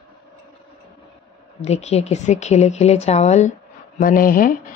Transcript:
देखिए किससे खिले खिले चावल बने हैं।